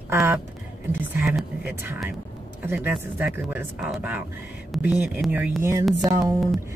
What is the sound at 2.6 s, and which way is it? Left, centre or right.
Speech, centre.